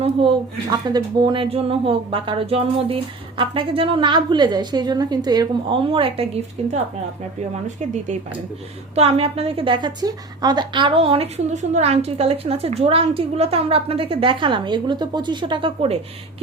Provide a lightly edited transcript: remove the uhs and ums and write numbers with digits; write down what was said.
হোক, আপনাদের বোনের জন্য হোক বা কারো জন্মদিন, আপনাকে যেন না ভুলে যায় সেই জন্য কিন্তু এরকম অমর একটা গিফট কিন্তু আপনারা আপনার প্রিয় মানুষকে দিতেই পারেন। তো আমি আপনাদেরকে দেখাচ্ছি, আমাদের আরও অনেক সুন্দর সুন্দর আংটির কালেকশন আছে। জোড়া আংটিগুলো তো আমরা আপনাদেরকে দেখালাম, এগুলো তো 2500 টাকা করে।